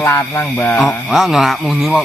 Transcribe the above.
Lanang, Mbah. Oh, ora muni.